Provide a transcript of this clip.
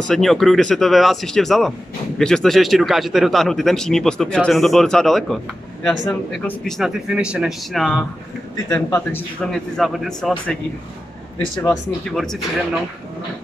Poslední okruh, kde se to ve vás ještě vzalo? Věřil jste, že ještě dokážete dotáhnout i ten přímý postup, přece jenom to bylo docela daleko. Já jsem jako spíš na ty finiše než na ty tempa, takže to za mě ty závody docela sedí. Ještě vlastně ti borci přede mnou.